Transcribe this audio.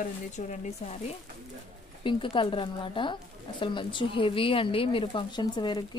ఉంది చూడండి sari, pink colour అనమాట. అసలు మంచి హెవీ అండి. మీరు ఫంక్షన్స్ వేరుకి.